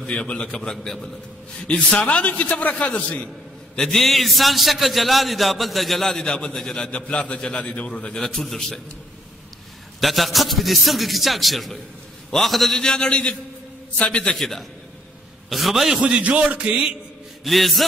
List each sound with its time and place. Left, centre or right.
0.0 s a man's voice: left
3.7 s a man's voice: centre
7.0 s a man's voice: left
8.2 s a man's voice: centre
9.9 s a man's voice: centre
12.7 s a man's voice: centre
13.9 s a man's voice: left
14.2 s a man's voice: centre
15.5 s a man's voice: centre
16.0 s a man's voice: right
17.4 s a man's voice: centre